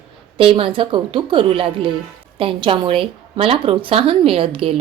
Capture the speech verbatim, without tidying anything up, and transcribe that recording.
ते माझं कौतुक करू लागले. त्यांच्यामुळे मला प्रोत्साहन मिळत गेलं.